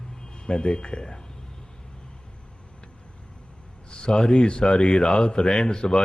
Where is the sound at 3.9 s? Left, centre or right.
Left.